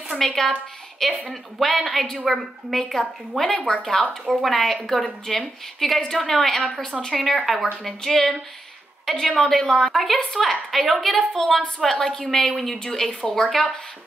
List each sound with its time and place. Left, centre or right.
0.1 s a woman's voice: centre